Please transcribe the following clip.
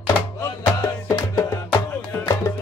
والله يجيبها.